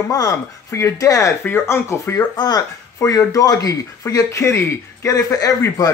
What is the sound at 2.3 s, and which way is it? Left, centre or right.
Speech, left.